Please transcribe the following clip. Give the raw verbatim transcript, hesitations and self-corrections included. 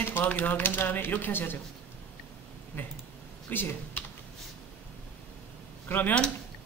더하기 더하기 한 다음에 이렇게 하셔야죠. 네, 끝이에요. 그러면.